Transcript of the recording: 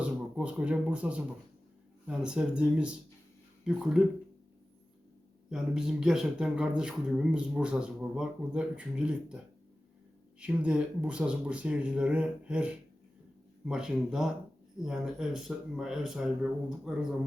Koskoca Bursaspor. Yani sevdiğimiz bir kulüp. Yani bizim gerçekten kardeş kulübümüz Bursaspor var. O da 3. ligde. Şimdi Bursaspor seyircileri her maçında, yani ev sahibi oldukları zaman.